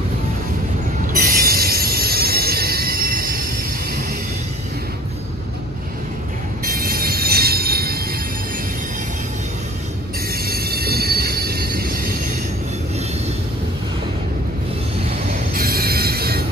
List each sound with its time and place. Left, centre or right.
1.1 s train: right
6.6 s train: right
10.3 s train: right
15.3 s train: right